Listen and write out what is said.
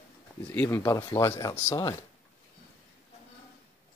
There's even butterflies outside.